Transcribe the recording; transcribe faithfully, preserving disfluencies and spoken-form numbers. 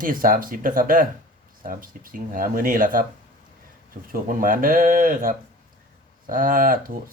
ที่ สามสิบ นะครับเด้อสามสิบ สิงหามื้อนี้แหละครับ สุขๆมันหมานเด้อครับ สาธุ